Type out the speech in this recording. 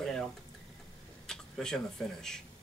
Yeah. Especially on the finish.